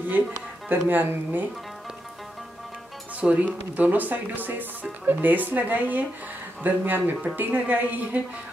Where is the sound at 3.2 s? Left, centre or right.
Centre.